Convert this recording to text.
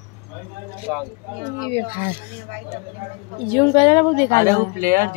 ये बेकार। जूम करे ना, बहुत बेकार अरे वो प्लेयर।